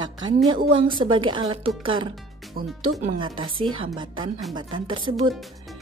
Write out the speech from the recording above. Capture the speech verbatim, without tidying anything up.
Digunakannya uang sebagai alat tukar untuk mengatasi hambatan-hambatan tersebut.